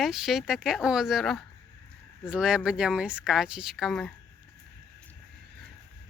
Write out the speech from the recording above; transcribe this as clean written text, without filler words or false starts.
Ще й таке озеро з лебедями, з качечками.